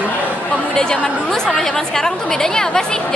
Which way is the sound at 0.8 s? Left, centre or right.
Centre.